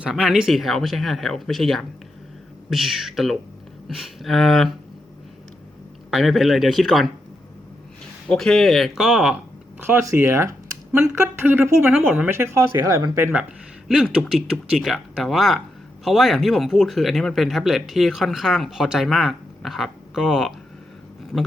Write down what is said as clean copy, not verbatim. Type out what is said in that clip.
3อันนี่4แถวไม่ใช่5แถว ไม่ใช่ยัน ตลก ไปไม่เป็นเลย เดี๋ยวคิดก่อน โอเค ก็ข้อเสีย มันก็คือถ้าพูดมาทั้งหมดมันไม่ใช่ข้อเสียเท่าไหร่ มันเป็นแบบเรื่องจุกจิกจุกจิกอะแต่ว่าเพราะว่าอย่างที่ผมพูดคืออันนี้มันเป็นแท็บเล็ตที่ค่อนข้างพอใจมากนะครับ ก็ มัน